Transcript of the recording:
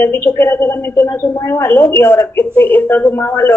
Dicho que era solamente una suma de valor y ahora que esta suma de valor.